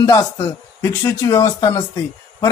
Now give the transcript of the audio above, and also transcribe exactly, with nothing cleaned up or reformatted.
असतं, भिक्षूची व्यवस्था नसते.